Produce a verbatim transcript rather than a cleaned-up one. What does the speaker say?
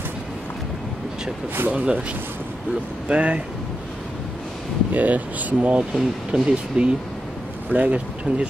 Check it on the, the back. Yeah, small twenty-three, black is twenty.